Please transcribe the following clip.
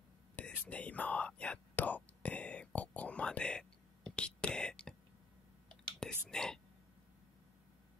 でですね、今はやっと、ここまで来てですね。